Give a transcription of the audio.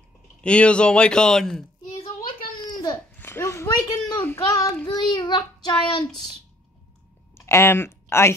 He is awakened. He is awakened. We awakened the godly rock giant. I